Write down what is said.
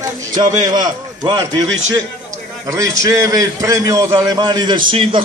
Ciao, va, guardi, riceve il premio dalle mani del sindaco.